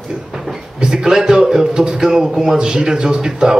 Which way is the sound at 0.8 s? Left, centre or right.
Centre.